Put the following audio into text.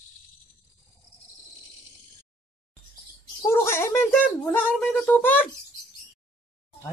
Puro ka ML dyan! Wala ka naman natupag!